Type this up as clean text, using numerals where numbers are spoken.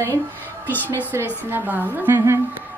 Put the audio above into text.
Pişme süresine bağlı.